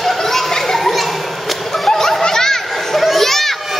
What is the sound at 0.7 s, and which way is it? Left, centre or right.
Children playing, centre.